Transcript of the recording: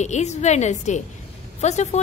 Is Wednesday. First of all,